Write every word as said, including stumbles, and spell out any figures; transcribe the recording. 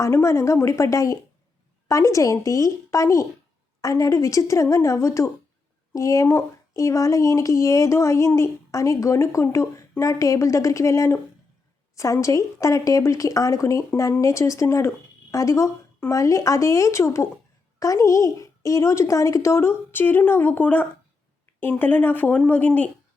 అనుమానంగా ముడిపడ్డాయి. పని జయంతి, పని అన్నాడు విచిత్రంగా నవ్వుతూ. ఏమో ఇవాళ ఈయనకి ఏదో అయ్యింది అని గొనుక్కుంటూ నా టేబుల్ దగ్గరికి వెళ్ళాను. సంజయ్ తన టేబుల్కి ఆనుకుని నన్నే చూస్తున్నాడు. అదిగో మళ్ళీ అదే చూపు. కానీ ఈరోజు దానికి తోడు చిరునవ్వు కూడా. ఇంతలో నా ఫోన్ మోగింది.